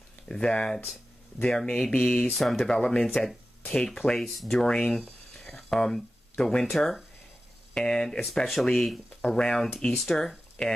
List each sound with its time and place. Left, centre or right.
0.3 s speech: centre
3.1 s speech: centre
3.6 s speech: centre
5.0 s a sound: centre
7.7 s speech: centre
8.3 s speech: centre